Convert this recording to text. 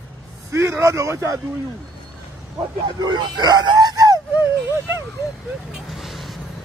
See Ronaldo, what I do you? What I do you? See Ronaldo, what I do you?